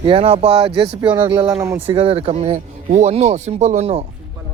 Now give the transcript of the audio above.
ಏನಪ್ಪ, JCB ಓನರ್ಲೆಲ್ಲ ನಮ್ಮನ್ನು ಸಿಗೋದೇ ಕಮ್ಮಿ. One simple one.